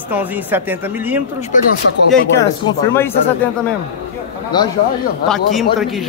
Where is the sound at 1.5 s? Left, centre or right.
Left.